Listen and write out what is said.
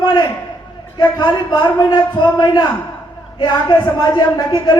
પ્રમાણે કે ખાલી 12 મહિના, 6 મહિના એ આખે સમાજે એમ નક્કી કર્યું.